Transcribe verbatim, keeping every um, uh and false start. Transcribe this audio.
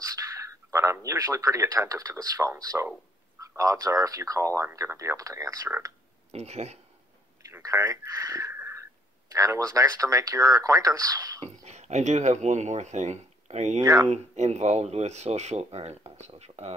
But I'm usually pretty attentive to this phone, so odds are if you call, I'm going to be able to answer it. Okay. Okay? And it was nice to make your acquaintance. I do have one more thing. Are you Yeah. involved with social or not social? Uh,